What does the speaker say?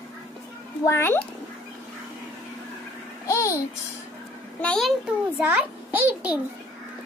1 8. 9 2s are 18.